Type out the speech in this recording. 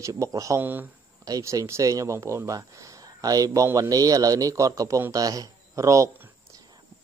ជាបុកល្ហុងអីផ្សេងផ្សេងបងប្អូនបាទ។ ហើយបងវ៉ានីឥឡូវនេះគាត់កំពុងតែរក។